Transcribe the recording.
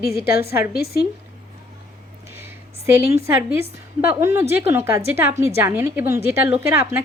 Digital servicing, selling service বা অন্য যে কোনো কাজ যেটা আপনি জানেন এবং যেটা লোকেরা আপনাকে।